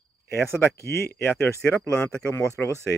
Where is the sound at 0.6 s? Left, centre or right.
Left.